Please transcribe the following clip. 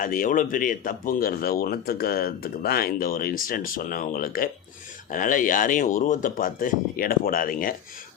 அது எவ்வளோ பெரிய தப்புங்கிறத உணர்த்துக்கிறதுக்கு தான் இந்த ஒரு இன்சிடெண்ட் சொன்னேன் உங்களுக்கு. அதனால் யாரையும் உருவத்தை பார்த்து எடை போடாதீங்க.